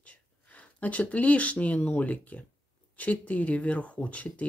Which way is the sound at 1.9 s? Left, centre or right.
Left.